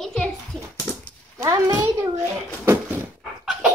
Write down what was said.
Interesting. I made it.